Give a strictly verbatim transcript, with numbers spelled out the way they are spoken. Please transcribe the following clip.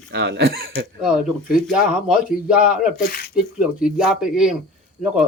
อ้าวนะ เออต้องฉีดยาหาหมอฉีดยาแล้วไปติดเครื่องฉีดยาไปเอง แล้วก็